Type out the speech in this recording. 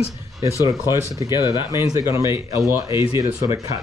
They're sort of closer together. That means they're going to be a lot easier to sort of cut.